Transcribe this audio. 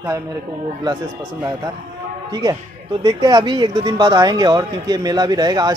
मेरे को वो ग्लासेस पसंद आया था, ठीक है। तो देखते हैं अभी एक दो दिन बाद आएंगे और, क्योंकि ये मेला भी रहेगा आज।